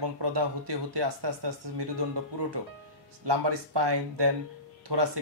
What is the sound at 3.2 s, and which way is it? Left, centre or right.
Speech, right.